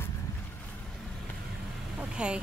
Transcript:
Okay,